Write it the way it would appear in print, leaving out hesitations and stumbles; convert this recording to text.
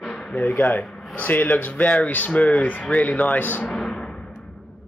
There we go. See, it looks very smooth, really nice.